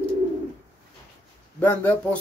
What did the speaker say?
Ben de post.